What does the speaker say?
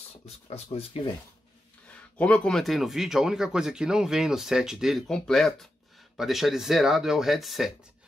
As coisas que vem. Como eu comentei no vídeo, a única coisa que não vem no set dele completo, para deixar ele zerado, é o headset.